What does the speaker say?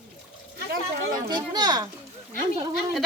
ঠিক না?